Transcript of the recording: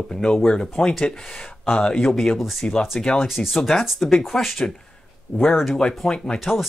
And know where to point it, you'll be able to see lots of galaxies. So that's the big question. Where do I point my telescope?